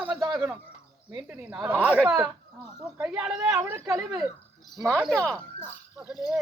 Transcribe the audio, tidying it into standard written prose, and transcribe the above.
அவன் சாகணும். மீண்டும் நீ ஆகட்டும். உன் கையாலவே அவனுக்கு கழிவு. மாதா. மகனே.